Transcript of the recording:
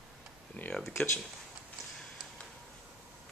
And you have the kitchen.